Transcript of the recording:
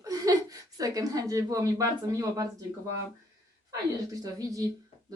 W second handzie było mi bardzo miło, bardzo dziękowałam. Fajnie, że ktoś to widzi.